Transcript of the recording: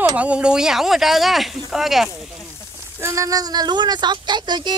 Mà bận quần đùi như ổng rồi trơn á. Coi kìa. Nó lúa nó sót chết thôi chứ.